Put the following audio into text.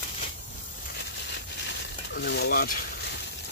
And then we'll add